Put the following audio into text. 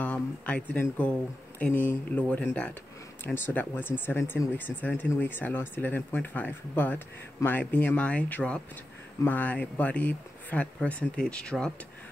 I didn't go any lower than that. And so that was in 17 weeks. In 17 weeks, I lost 11.5, but my BMI dropped, my body fat percentage dropped.